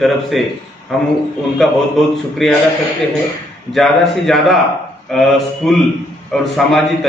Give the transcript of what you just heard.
तरफ से हम उनका बहुत बहुत शुक्रिया अदा करते हैं। ज़्यादा से ज़्यादा स्कूल और सामाजिक।